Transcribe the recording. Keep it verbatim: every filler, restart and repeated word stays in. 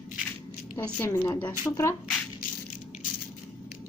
De asemenea deasupra.